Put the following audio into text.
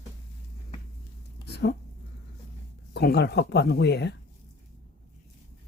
그래서 공간을 확보한 후에.